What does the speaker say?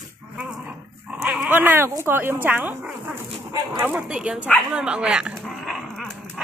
Con nào cũng có yếm trắng. Có một tị yếm trắng luôn mọi người ạ.